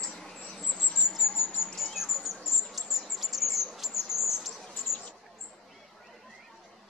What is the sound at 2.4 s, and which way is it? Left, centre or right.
Insect, centre.